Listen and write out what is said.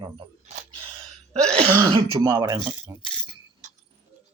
ഉണ്ട്. ചുമ്മാ പറയുന്നു.